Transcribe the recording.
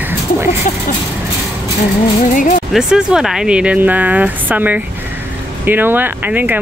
Where they go? This is what I need in the summer. You know what? I think I